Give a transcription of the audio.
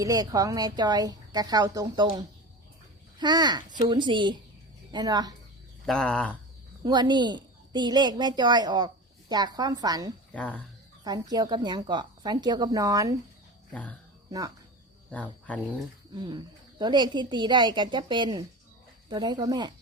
เลขของแม่จอยกับเข้าตรงๆ 504 แม่นบ่ จ้า งวดนี้ตีเลขแม่จอยออกจากความฝัน จ้า ฝันเกี่ยวกับหยังเกาะ ฝันเกี่ยวกับหนอน จ้า เนาะ เราฝัน ตัวเลขที่ตีได้ก็จะเป็น ตัวใดก็แม่